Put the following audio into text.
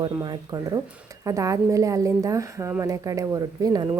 ಅವ್ರು ಮಾಡಿಕೊಂಡ್ರು. ಅದಾದಮೇಲೆ ಅಲ್ಲಿಂದ ಮನೆ ಕಡೆ ಹೊರಟ್ವಿ. ನನಗೂ.